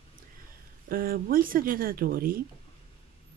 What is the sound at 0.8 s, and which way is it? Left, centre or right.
Speech, right.